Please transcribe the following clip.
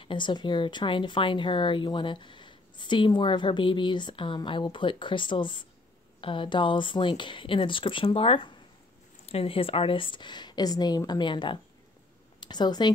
And so if you're trying to find her or you want to see more of her babies, I will put Crystal's Dollz link in the description bar. And his artist is named Amanda. So thank